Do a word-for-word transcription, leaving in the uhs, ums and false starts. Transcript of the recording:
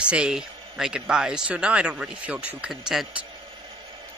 Say my goodbyes, so now I don't really feel too content.